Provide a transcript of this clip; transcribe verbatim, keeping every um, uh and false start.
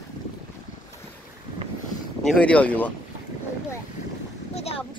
你会钓鱼吗？不会，会钓不。